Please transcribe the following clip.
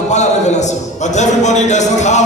Pas la révélation. But everybody does not have.